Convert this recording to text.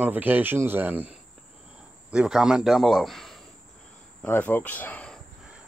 Notifications and leave a comment down below. All right, folks.